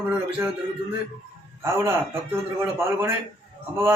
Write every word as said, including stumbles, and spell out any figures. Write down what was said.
అభిషేకం జరుగుతుంది. కావున భక్తులందరూ కూడా పాల్గొని అమ్మవారి.